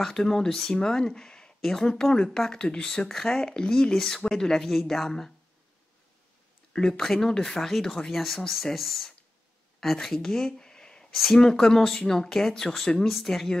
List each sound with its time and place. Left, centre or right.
0.0 s speech: centre
6.7 s speech: centre